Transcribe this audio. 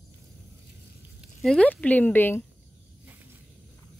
Good blimbing.